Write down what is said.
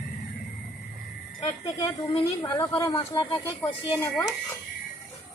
1 থেকে 2 মিনিট ভালো করে মশলাটাকে কষিয়ে নেব।